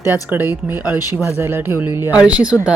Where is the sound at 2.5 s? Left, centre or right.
Centre.